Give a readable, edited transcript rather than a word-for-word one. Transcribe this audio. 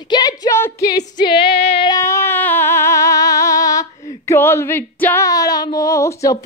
Que yo quisiera que olvidáramos el.